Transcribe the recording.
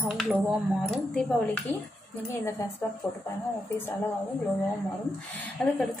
க்ளோவாக மாறும். தீபாவளிக்கு நீங்கள் இந்த ஃபேஸ் பேக் போட்டு பாருங்கள், உங்கள் ஃபேஸ் அழகாகவும் க்ளோவாகவும் மாறும். அதுக்கடுத்து.